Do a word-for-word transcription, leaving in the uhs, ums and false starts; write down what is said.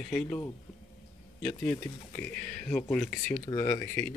Halo ya tiene tiempo que no colecciono nada de Halo.